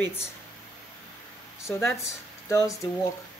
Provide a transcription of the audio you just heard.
It. So that does the work.